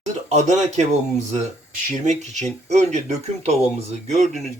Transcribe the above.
Adana kebabımızı pişirmek için önce döküm tavamızı gördüğünüz